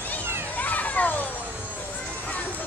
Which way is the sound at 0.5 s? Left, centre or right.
Left.